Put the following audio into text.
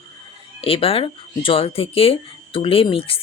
এবার জল থেকে তুলে মিক্সি।